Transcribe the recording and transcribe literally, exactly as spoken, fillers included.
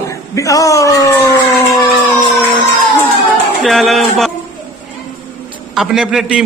ओ चलो अपने अपने टीम।